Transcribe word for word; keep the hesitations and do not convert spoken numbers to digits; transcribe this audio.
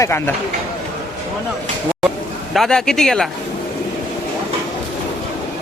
कांदा दादा किती गेला?